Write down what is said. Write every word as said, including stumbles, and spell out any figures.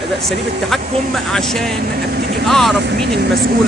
أساليب التحكم عشان ابتدي اعرف مين المسؤول.